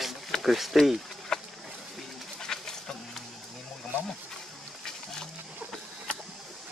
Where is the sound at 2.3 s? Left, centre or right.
Centre.